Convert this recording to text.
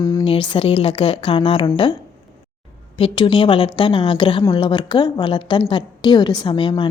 നഴ്സറിയിലൊക്കെ കാണാറുണ്ട്. പെറ്റൂണിയ വളർത്താൻ ആഗ്രഹമുള്ളവർക്ക് വളർത്താൻ പറ്റിയ ഒരു സമയമാണ്.